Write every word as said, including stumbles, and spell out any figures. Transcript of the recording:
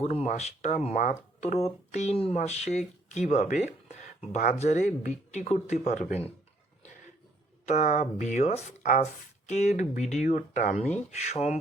মাছটা মাত্র তিন মাসে কিভাবে বাজারে বিক্রি করতে পারবেন। তা ভিউয়ার্স, আজকের ভিডিওটা আমি।